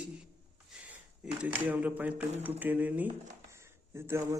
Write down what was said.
এটাকে আমরা পাইপটাকে একটু টেনে নিই, যাতে আমার।